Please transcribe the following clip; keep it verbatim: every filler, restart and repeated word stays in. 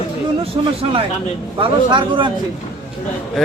কোনো সমস্যা নাই, ভালো সার গরু আনছি।